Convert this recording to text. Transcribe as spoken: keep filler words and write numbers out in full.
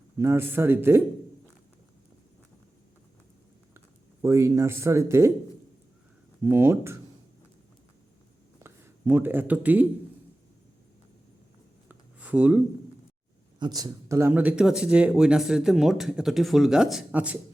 নার্সারিতে ওই নার্সারিতে মোট মোট এতটি ফুল। আচ্ছা, তাহলে আমরা দেখতে পাচ্ছি যে ওই নার্সারিতে মোট এতটি ফুল গাছ আছে।